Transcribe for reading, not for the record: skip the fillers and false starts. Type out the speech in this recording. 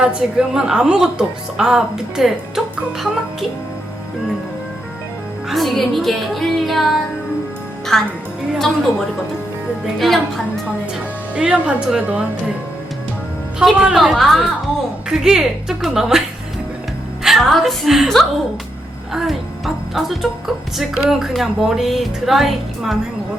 지금은 아무것도 없어. 아, 밑에 조금 파마기 있는 거. 아, 지금 이게 1년 반 1년 정도 머리거든? 근데 내가 1년 반 전에 1년 반 전에 너한테 파마를 했지. 아, 어. 그게 조금 남아있는 아, 진짜? 어. 아니, 아주 조금? 지금 그냥 머리 드라이만 한 거거든.